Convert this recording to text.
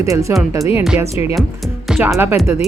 తెలిసే ఉంటుంది ఎన్టీఆర్ స్టేడియం. చాలా పెద్దది.